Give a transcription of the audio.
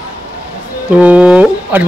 तो आज।